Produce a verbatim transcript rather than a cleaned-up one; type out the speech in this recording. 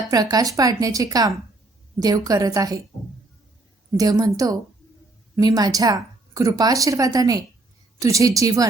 प्रकाश पाडण्याचे काम देव करत आहे. देव म्हणतो, मी माझ्या कृपाआशीर्वादाने तुझे जीवन.